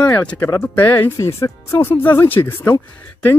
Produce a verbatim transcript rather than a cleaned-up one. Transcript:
Ela tinha quebrado o pé, enfim, são assuntos das antigas. Então, quem